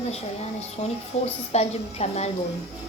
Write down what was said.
Arkadaşlar, yani Sonic Forces bence mükemmel bir oyun.